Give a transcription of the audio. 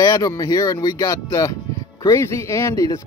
Adam here, and we got Crazy Andy that's